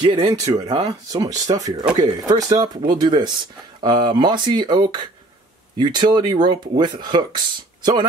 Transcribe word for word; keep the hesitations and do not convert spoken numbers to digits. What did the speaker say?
Get into it, huh? So much stuff here. Okay, first up, we'll do this. Uh, Mossy Oak utility rope with hooks. So a